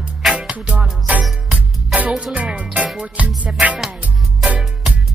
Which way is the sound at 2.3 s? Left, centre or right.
Right.